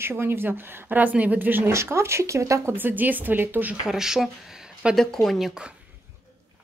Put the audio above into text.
Ничего не взял. Разные выдвижные шкафчики. Вот так вот задействовали тоже хорошо подоконник.